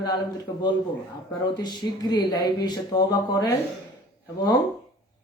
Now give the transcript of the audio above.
আলেমদেরকে বলবো, আপনারা অতি শীঘ্রই লাইভে এসে তওবা করেন এবং।